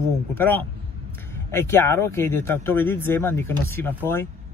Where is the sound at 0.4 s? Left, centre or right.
Centre.